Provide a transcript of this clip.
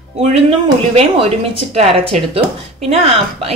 ഉഴുന്നും ഉലുവയും ഒരുമിച്ചിട്ട് അരച്ചെടുത്തു. പിന്നെ